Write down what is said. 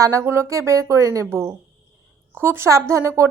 দানাগুলোকে বের করে নেব। খুব সাবধানে।